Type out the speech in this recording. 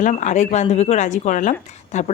আরেক বান্ধবীকেও রাজি করালাম। তারপরে।